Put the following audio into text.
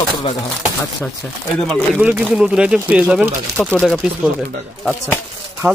17 টাকা। আচ্ছা আচ্ছা, এগুলো কিন্তু নতুন আইটেম পেয়ে যাবেন, 17 টাকা পিস পড়বে। আচ্ছা।